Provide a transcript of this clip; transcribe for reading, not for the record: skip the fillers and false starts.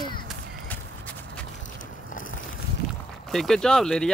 Okay, good job, Lydia.